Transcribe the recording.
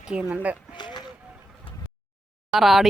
ചെയ്യുന്നുണ്ട്. ആറാട്.